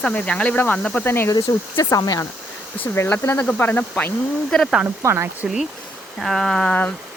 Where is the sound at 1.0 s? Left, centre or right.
Left.